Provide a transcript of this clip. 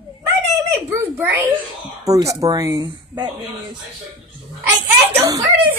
My name ain't Bruce Brain. Bruce Brain. Batman is. Hey, don't burn his.